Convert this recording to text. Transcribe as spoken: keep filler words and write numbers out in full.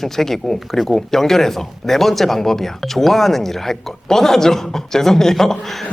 책이고, 그리고 연결해서 네 번째 방법이야. 좋아하는 일을 할 것. 뻔하죠? 죄송해요.